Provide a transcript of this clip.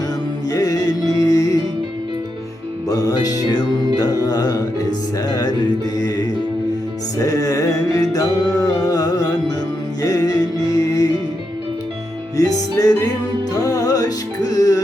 Yeli başımda eserdi sevdanın yeli. Hislerim taşkın.